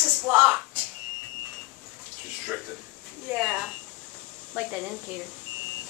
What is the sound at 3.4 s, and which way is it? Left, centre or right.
Speech, centre.